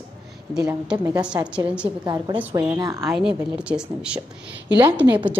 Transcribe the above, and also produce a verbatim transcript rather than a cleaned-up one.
ఇదిలా ఉంటే మెగాస్టార్ చిరంజీవి గారు కూడా స్వయాన ఆయనే వెల్లడి చేసిన విషయం. ఇలాంటి నేపథ్యం.